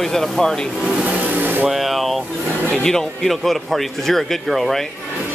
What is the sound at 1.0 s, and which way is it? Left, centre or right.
Vehicle, right.